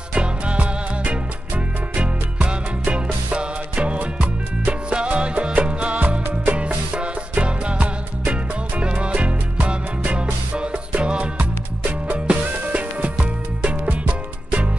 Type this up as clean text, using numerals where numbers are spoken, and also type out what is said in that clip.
Rasta man, coming from Zion, Zion, I is a Rasta man. Oh God, coming from God's rock.